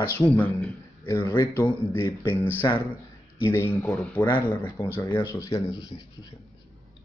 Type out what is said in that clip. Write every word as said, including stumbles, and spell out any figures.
Asuman el reto de pensar y de incorporar la responsabilidad social en sus instituciones.